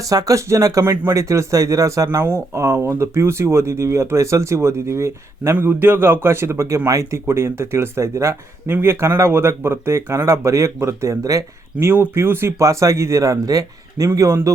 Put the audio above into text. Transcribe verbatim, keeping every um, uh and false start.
ಸಾಕಷ್ಟು ಜನ ಕಮೆಂಟ್ ಮಾಡಿ ತಿಳಿಸ್ತಾ ಇದ್ದೀರಾ, ಸರ್, ನಾವು ಆ, ಒಂದು P U C ಓದಿದ್ದೀವಿ ಅಥವಾ S L C ಓದಿದ್ದೀವಿ, ನಮಗೆ ಉದ್ಯೋಗ ಅವಕಾಶದ ಬಗ್ಗೆ ಮಾಹಿತಿ ಕೊಡಿ ಅಂತ ತಿಳಿಸ್ತಾ ಇದ್ದೀರಾ. ನಿಮಗೆ ಕನ್ನಡ ಓದಕ್ಕೆ ಬರುತ್ತೆ, ಕನ್ನಡ ಬರೆಯೋಕ್ಕೆ ಬರುತ್ತೆ ಅಂದರೆ, ನೀವು P U C ಪಾಸಾಗಿದ್ದೀರಾ ಅಂದರೆ ನಿಮಗೆ ಒಂದು.